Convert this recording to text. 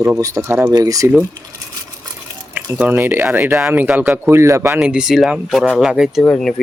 অবস্থা খারাপ হয়ে গেছিল, কারণ আর এটা আমি কালকা খুললা পানি দিছিলাম, পরে আর লাগাইতে পারিনি।